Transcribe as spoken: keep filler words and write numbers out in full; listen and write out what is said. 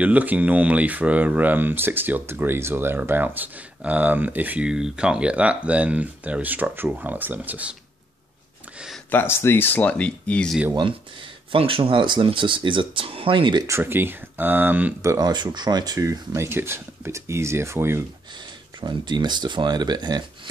You're looking normally for um, sixty odd degrees or thereabouts. Um, if you can't get that, then there is structural hallux limitus. That's the slightly easier one. Functional hallux limitus is a tiny bit tricky, um, but I shall try to make it a bit easier for you. Try and demystify it a bit here.